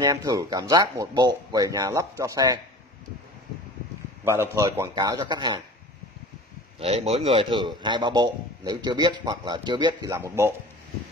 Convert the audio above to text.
Em thử cảm giác một bộ về nhà lắp cho xe và đồng thời quảng cáo cho khách hàng. Đấy, mỗi người thử 2-3 bộ, nếu chưa biết hoặc là chưa biết thì là một bộ.